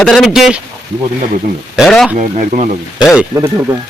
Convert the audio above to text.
എത്ര മിനിറ്റ്? ഏറോ? ഏയ്.